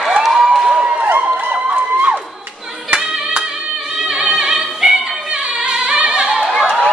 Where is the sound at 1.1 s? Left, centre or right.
Right.